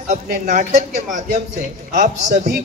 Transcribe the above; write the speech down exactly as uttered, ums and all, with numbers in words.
अपने नाटक के माध्यम से आप सभी।